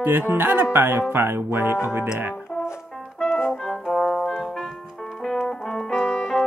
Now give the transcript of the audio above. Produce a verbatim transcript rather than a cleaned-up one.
There's another firefly way over there.